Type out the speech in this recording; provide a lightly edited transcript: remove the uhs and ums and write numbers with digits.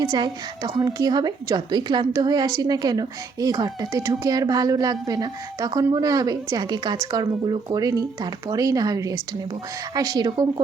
যায়, তখন কী হবে, যতই ক্লান্ত হয়ে আসি না কেন এই ঘরটাতে ঢুকে আর ভালো লাগবে না। তখন মনে হবে যে আগে কাজকর্মগুলো করে নিই, তারপরেই না হয় রেস্ট নেব। আর সেরকম।